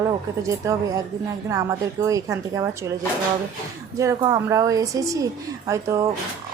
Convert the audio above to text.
ওকে তো যেতে হবে, একদিন না একদিন আমাদেরকেও এখান থেকে আবার চলে যেতে হবে। যেরকম আমরাও এসেছি হয়তো।